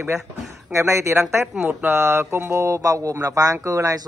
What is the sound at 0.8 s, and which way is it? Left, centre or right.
Speech, right.